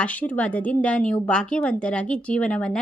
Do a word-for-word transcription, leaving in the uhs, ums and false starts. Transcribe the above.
ಆಶೀರ್ವಾದದಿಂದ ನೀವು ಭಾಗ್ಯವಂತರಾಗಿ ಜೀವನವನ್ನು.